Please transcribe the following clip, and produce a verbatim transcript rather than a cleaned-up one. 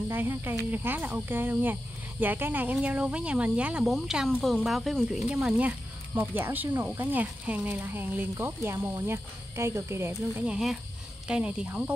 Đây ha, cây khá là ok luôn nha. Dạ cây này em giao lưu với nhà mình giá là bốn trăm, vườn bao phí vận chuyển cho mình nha. Một giảo siêu nụ cả nhà. Hàng này là hàng liền cốt già mùa nha. Cây cực kỳ đẹp luôn cả nhà ha. Cây này thì không có.